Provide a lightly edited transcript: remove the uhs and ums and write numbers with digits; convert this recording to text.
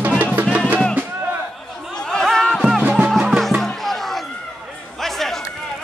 Vai, Sérgio!